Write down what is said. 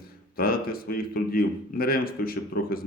втратити своїх трудів, не ремствуй, щоб трохи.